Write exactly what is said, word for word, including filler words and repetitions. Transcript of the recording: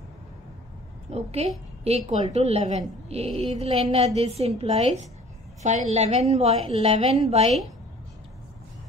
Okay, equal to eleven. இதில் என்ன? This implies five eleven by eleven by.